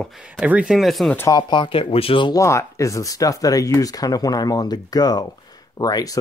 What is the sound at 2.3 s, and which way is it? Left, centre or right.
Speech, left.